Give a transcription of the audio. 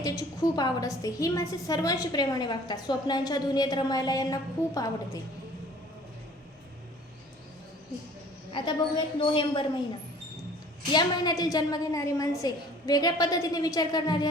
त्याची खूप आवड असते. ही माणसे सर्वांशी प्रेमाने वागतात. स्वप्नांच्या दुनियेत रमायला यांना खूप आवडते. आता बघूयात नोव्हेंबर महिना. या महिन्यातील जन्म घेणारी माणसे वेगळ्या पद्धतीने विचार करणारी.